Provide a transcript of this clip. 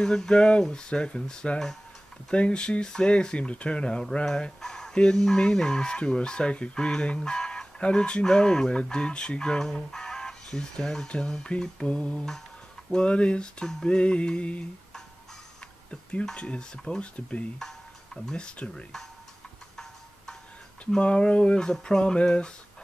She's a girl with second sight. The things she says seem to turn out right. Hidden meanings to her psychic readings. How did she know? Where did she go? She's tired of telling people what is to be. The future is supposed to be a mystery. Tomorrow is a promise.